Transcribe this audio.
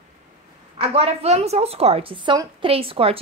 Agora, vamos aos cortes. São 3 cortes.